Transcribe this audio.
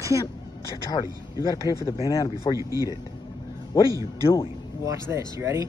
Can't, Charlie, you got to pay for the banana before you eat it. What are you doing? Watch this. You ready?